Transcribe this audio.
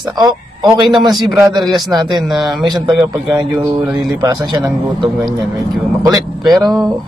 Okay naman si Brother Elias natin na may isang taga pagka medyo nalilipasan siya ng gutom, ganyan, medyo makulit. Pero